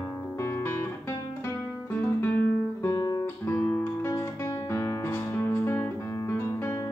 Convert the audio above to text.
(no speech)